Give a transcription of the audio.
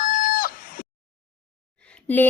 ले।